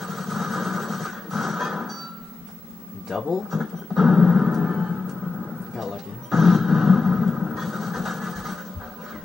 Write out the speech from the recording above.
Double? Got lucky.